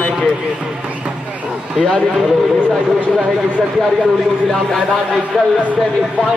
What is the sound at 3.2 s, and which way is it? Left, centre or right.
Speech, centre.